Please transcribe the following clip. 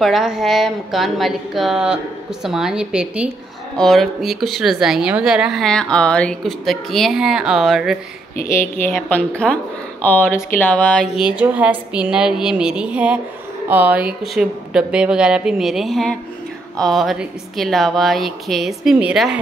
पड़ा है मकान मालिक का कुछ सामान, ये पेटी और ये कुछ रज़ाइयाँ वगैरह हैं और ये कुछ तकिए हैं और एक ये है पंखा। और उसके अलावा ये जो है स्पिनर ये मेरी है और ये कुछ डब्बे वगैरह भी मेरे हैं और इसके अलावा ये खेस भी मेरा है।